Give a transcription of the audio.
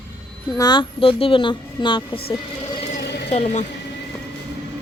না, দৌড় দিবে না, না করছে। চলো মা।